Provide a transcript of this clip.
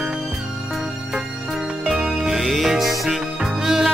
E sì.